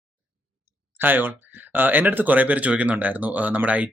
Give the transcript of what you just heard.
Hi all. എന്റെ അടുത്ത് കുറേ പേര് ചോദിക്കുന്നുണ്ടായിരുന്നു, നമ്മുടെ ഐ.